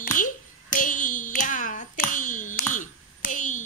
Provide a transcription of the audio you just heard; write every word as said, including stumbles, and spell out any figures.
തെയ്യാ തെയ്യി തെയ്യ.